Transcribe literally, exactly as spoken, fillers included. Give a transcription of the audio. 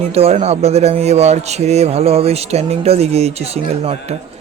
নিতে পারেন। আপনাদের আমি এবার ছেড়ে ভালোভাবে স্ট্যান্ডিংটাও দেখিয়ে দিচ্ছি সিঙ্গেল নটটা।